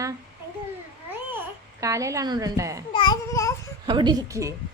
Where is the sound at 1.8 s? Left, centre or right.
Centre.